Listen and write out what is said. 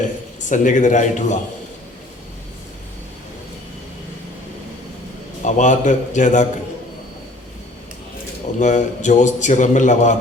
സന്നിഹിതരായിട്ടുള്ള award ജേതാക്കൾ, ഒന്ന് Jose Chirammal award.